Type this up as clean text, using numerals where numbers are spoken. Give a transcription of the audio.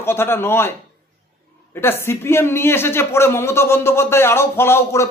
কথাটা নয়, এটা সিপিএম নিয়ে এসেছে, পরে মমতা বন্দ্যোপাধ্যায় আরো ফলাও করে।